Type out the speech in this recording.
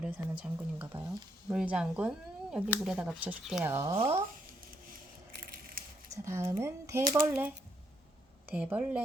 물에 사는 장군인가봐요. 물장군 여기 물에다가 붙여줄게요. 자, 다음은 대벌레. 대벌레.